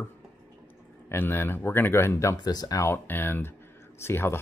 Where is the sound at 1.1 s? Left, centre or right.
Left.